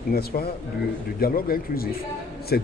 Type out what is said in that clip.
n'est-ce pas, du dialogue inclusif. C'est